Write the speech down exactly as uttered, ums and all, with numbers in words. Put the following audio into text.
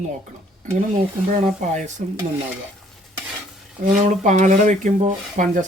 നോക്കണം. അങ്ങനെ നോക്കുമ്പോഴാണ് ആ പായസം നന്നാവുക. അത് നമ്മൾ പാലട വെക്കുമ്പോൾ പഞ്ചസാര.